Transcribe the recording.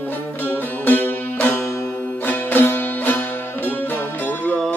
Vurma.